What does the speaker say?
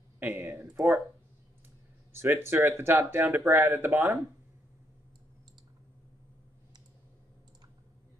And 4. Switzer at the top, down to Brad at the bottom.